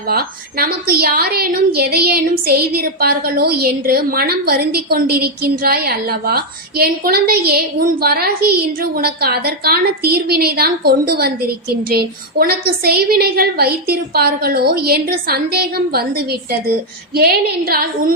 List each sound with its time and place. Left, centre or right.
0.1 s a woman's voice: right